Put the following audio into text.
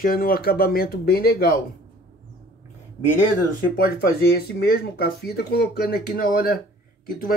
Deixando o acabamento bem legal. Beleza? Você pode fazer esse mesmo com a fita, colocando aqui na hora que tu vai.